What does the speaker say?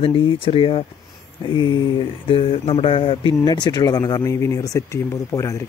അതിന്റെ ഈ ചെറിയ ഈ ഇത് നമ്മുടെ പിന്നടിച്ചിട്ടുള്ളതാണ്. കാരണം ഈ വിനീർ സെറ്റ് ചെയ്യുമ്പോൾ അത് പോരാതിരിക്കും.